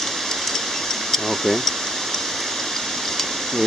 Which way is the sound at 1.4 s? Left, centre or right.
Centre.